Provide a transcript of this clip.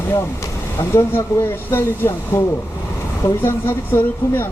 안전사고에 시달리지 않고 더 이상 사직서를 품에.